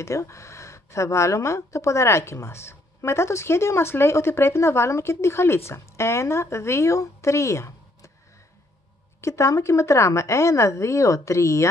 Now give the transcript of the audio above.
Θα βάλουμε το ποδαράκι μας. Μετά το σχέδιο μας λέει ότι πρέπει να βάλουμε και την τυχαλίτσα. 1, 2, 3. Κοιτάμε και μετράμε. 1, 2, 3.